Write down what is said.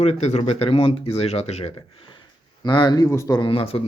Зробити ремонт і заїжджати жити. На ліву сторону у нас.